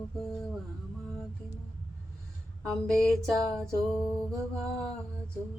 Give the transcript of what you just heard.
मागिना, आंबेचा जोगवा.